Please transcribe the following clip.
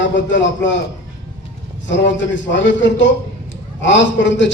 त्याबद्दल आपला सर्वांचं मी स्वागत करतो. आजपर्यंत.